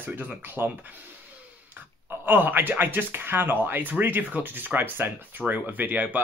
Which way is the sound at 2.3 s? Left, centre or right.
Right.